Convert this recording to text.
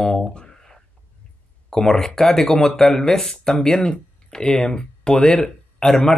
Como rescate, como tal vez también poder armar.